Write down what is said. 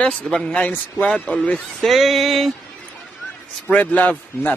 The Bangayan Squad always say, spread love, not